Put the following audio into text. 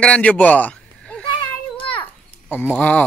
అని చెప్పు. అమ్మా.